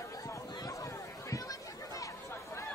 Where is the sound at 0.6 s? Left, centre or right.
Left.